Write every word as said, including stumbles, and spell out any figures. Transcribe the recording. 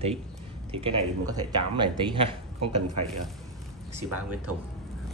Tí thì cái này mình có thể chám này tí ha, không cần phải uh, xì ba nguyên thùng.